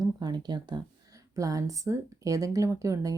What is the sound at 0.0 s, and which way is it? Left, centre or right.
Speech, right.